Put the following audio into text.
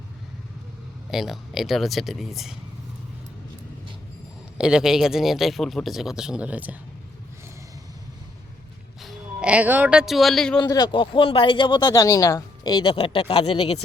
এই নাও, এটারও ছেটে দিয়েছি। এই দেখো, এই গার্ডেনিয়াটাই ফুল ফুটেছে, কত সুন্দর হয়েছে। 11:44 বন্ধুরা, কখন বাড়ি যাবো তা জানি না। এই দেখো একটা কাজে লেগেছি।